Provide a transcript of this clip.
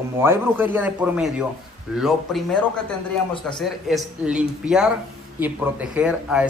Como hay brujería de por medio, lo primero que tendríamos que hacer es limpiar y proteger a